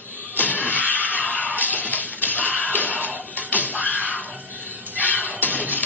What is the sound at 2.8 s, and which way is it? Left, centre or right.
Music, right.